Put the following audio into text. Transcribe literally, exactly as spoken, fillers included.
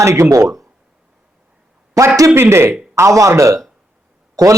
അവസാനിക്കുമ്പോൾ പറ്റിപ്പിന്റെ അവാർഡ്.